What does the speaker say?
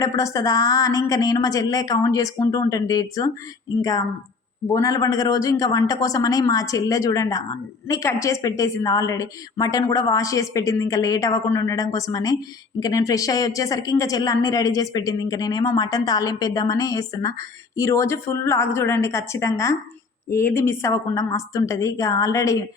ఎప్పుడు వస్తుందా అని ఇంకా నేను మా చెల్లె కౌంట్ చేసుకుంటూ ఉంటాను డేట్స్. ఇంకా బోనాల పండుగ రోజు ఇంకా వంట కోసమని మా చెల్లె చూడండి అన్నీ కట్ చేసి పెట్టేసింది ఆల్రెడీ. మటన్ కూడా వాష్ చేసి పెట్టింది ఇంకా లేట్ అవ్వకుండా ఉండడం కోసమని. ఇంకా నేను ఫ్రెష్ అయ్యి వచ్చేసరికి ఇంకా చెల్లె అన్నీ రెడీ చేసి పెట్టింది. ఇంకా నేనేమో మటన్ తాలింపేద్దామని వేస్తున్నా. ఈరోజు ఫుల్ వ్లాగ్ చూడండి ఖచ్చితంగా, ఏది మిస్ అవ్వకుండా మస్తు ఉంటుంది. ఇక ఆల్రెడీ.